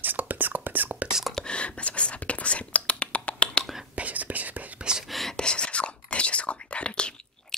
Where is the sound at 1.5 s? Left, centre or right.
Left.